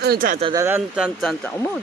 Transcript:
うん、ちゃんちゃんちゃんちゃんちゃんちゃん思う。